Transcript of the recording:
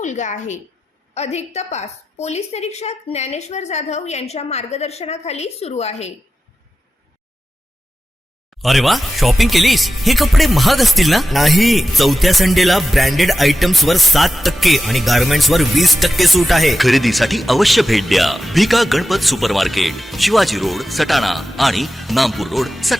मुलगा आहे. अधिक तपास पोलीस निरीक्षक ज्ञानेश्वर जाधव यांच्या मार्गदर्शनाखाली सुरू आहे. अरे वा, शॉपिंग केलीस? हे कपडे महाग असतील ना? नाही, चौथ्या संडेला ब्रँडेड आयटम्स वर 7% आणि गार्मेंट्स वर 20% सूट आहे. खरेदीसाठी अवश्य भेट द्या Bhika Ganpat super market, Shivaji road, Satana आणि नामपूर रोड, सटाणा.